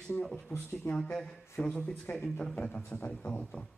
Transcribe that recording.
Si měl odpustit nějaké filozofické interpretace tady tohoto.